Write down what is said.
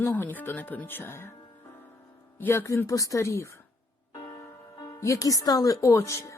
Одного ніхто не помічає. Як він постарів, які стали очі.